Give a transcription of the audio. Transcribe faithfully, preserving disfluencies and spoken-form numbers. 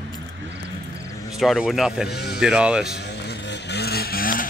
Started with nothing, did all this.